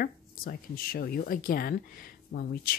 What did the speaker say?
So I can show you again when we